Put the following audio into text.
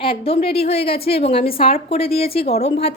একদম রেডি হয়ে গেছে এবং আমি সার্ভ করে দিয়েছি গরম ভাত।